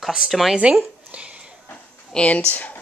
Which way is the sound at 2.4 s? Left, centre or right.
Left.